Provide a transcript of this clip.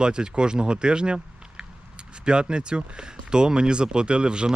Платять кожного тижня в п'ятницю, то мені заплатили вже.